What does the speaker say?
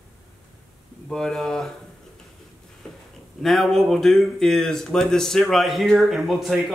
But now what we'll do is let this sit right here, and we'll take